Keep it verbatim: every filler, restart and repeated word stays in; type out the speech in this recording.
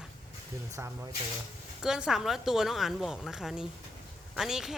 เกินสามร้อยตัว เกิน สามร้อย ตัวน้องอันบอกนะคะนี่ อันนี้แค่